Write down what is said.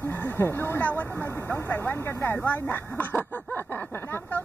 รู้แล้วว่าทำไมถึงต้องใส่แว่นกันแดดว่ายน้ำน้ำเต้า